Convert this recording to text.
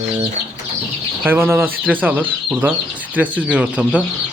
Hayvanlardan stres alır burada. Stressiz bir ortamda.